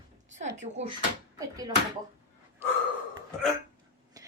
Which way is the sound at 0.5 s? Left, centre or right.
Right.